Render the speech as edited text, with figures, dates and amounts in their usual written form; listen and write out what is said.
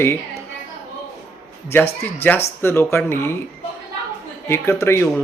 जास्तीत जास्त लोकांनी एकत्र येऊन.